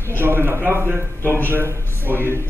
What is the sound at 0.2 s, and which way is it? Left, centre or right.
A man's voice, right.